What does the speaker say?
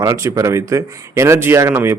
வளர்ச்சி பெற வைத்து எனர்ஜியாக நம்ம.